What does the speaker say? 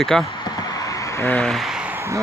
No.